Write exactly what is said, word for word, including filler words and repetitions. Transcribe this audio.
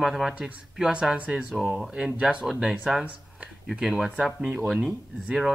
Mathematics, pure sciences, or in just ordinary science, you can WhatsApp me on zero.